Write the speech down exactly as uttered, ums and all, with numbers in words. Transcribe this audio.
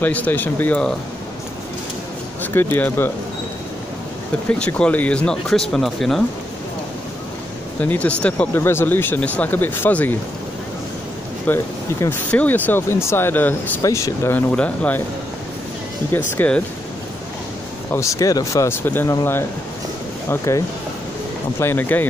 PlayStation V R. It's good, yeah, but the picture quality is not crisp enough, you know? They need to step up the resolution. It's like a bit fuzzy. But you can feel yourself inside a spaceship though and all that. Like, you get scared. I was scared at first, but then I'm like, okay, I'm playing a game.